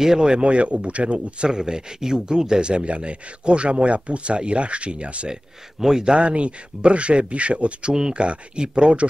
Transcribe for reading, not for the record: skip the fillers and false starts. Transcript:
Tijelo je moje obučeno u crve i u grude zemljane, koža moja puca i raščinja se. Moji dani brže biše od čunka i prođoše.